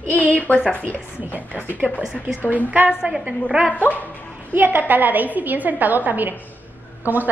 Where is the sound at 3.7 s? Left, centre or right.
Left.